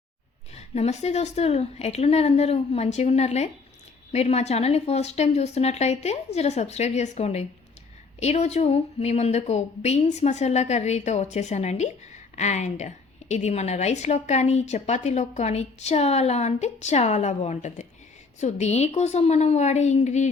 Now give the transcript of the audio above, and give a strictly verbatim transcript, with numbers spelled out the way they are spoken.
నమస్తే దోస్తులు, ఎట్లున్నారు అందరూ? మంచిగా ఉన్నారులే. మీరు మా ఛానల్ని ఫస్ట్ టైం చూస్తున్నట్లయితే జర సబ్స్క్రైబ్ చేసుకోండి. ఈరోజు మీ ముందుకు బీన్స్ మసాలా కర్రీతో వచ్చేసానండి. అండ్ ఇది మన రైస్లో కానీ చపాతీలో కానీ చాలా అంటే చాలా బాగుంటుంది. సో దీనికోసం మనం వాడే ఇంగ్రీడియంట్స్.